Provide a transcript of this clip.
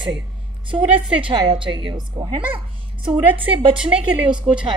सूरज से छाया चाहिए उसको, है ना, सूरज से बचने के लिए उसको छाया।